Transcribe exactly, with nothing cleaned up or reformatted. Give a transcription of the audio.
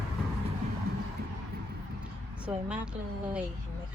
สวยมากเลยเห็นไหมคะ